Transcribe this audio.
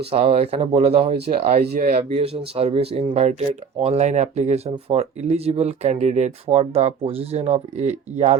এখানে বলে দেওয়া হয়েছে, IGI Aviation Service invited online application for eligible candidate for the position of a air.